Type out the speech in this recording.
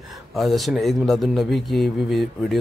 जश्न ईद मिलादुन्नबी की भी वीडियो।